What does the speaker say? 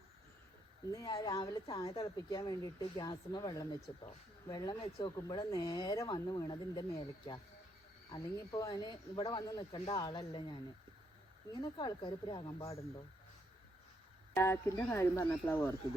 ഇന്ന് ഞാൻ രാവിലെ ചായ തിളപ്പിക്കാൻ വേണ്ടിയിട്ട് ഗ്യാസുമ്മ വെള്ളം വെച്ചിട്ടോ. വെള്ളം വെച്ച് നോക്കുമ്പോൾ നേരെ വന്ന് വീണത് എന്റെ മേലേക്കാ. അല്ലെങ്കിൽ ഇപ്പോൾ അതിന് ഇവിടെ വന്ന് നിൽക്കേണ്ട ആളല്ല ഞാൻ. ഇങ്ങനെയൊക്കെ ആൾക്കാർ പ്രാകാൻ പാടുണ്ടോ? ബ്ലാക്കിന്റെ കാര്യം പറഞ്ഞപ്പോഴാണ് ഓർത്തത്.